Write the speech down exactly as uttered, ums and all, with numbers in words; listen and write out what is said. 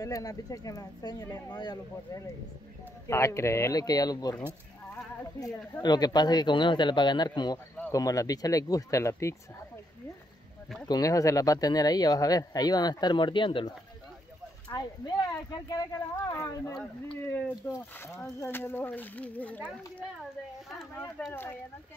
Elena, bicha que me enseñe, le no, ya lo borré, le dice. Ah, créele que ya lo borró. Ah, sí, eso. Lo que pasa es que con eso se le va a ganar, como, como a las bichas les gusta la pizza. Con eso se la va a tener ahí, ya vas a ver. Ahí van a estar mordiéndolo. Ay, mira, aquel quiere que le... Ay, Nelsito. Enséñalo el video. Un video de esa. No, pero ella no.